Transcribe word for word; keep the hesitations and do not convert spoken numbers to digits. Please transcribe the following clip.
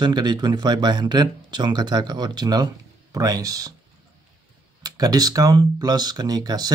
Ka dei twenty-five by hundred jong kata ka original price. Ka discount plus kani ka.